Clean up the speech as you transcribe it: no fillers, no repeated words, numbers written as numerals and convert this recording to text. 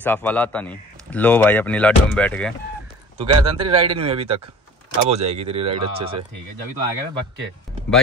साफ वाला आता नहीं। लो भाई अपनी लाडो में बैठ गए। तू कह रहा था तेरी राइड नहीं हुई अभी तक, अब हो जाएगी तेरी राइड अच्छे से। ठीक है, जब तो आ गया मैं भग के। भाई।